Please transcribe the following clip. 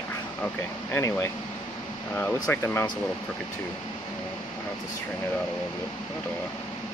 Okay, anyway, looks like the mount's a little crooked too. I have to straighten it out a little bit, but.